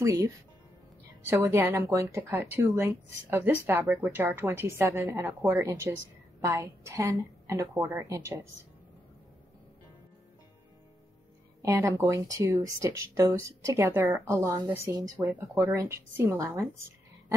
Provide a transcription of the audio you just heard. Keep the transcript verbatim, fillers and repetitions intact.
Sleeve. So again, I'm going to cut two lengths of this fabric, which are twenty-seven and a quarter inches by ten and a quarter inches. And I'm going to stitch those together along the seams with a quarter inch seam allowance.